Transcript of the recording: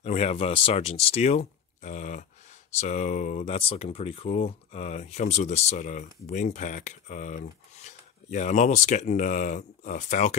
And we have Sergeant Steele. So that's looking pretty cool. He comes with this sort of wing pack. Yeah, I'm almost getting a Falcon.